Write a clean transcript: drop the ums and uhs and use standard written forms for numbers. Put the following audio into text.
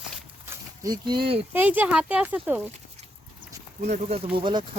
এই কি? এই যে হাতে আছে তো। কোনে ঢুকেছে মোবাইলে?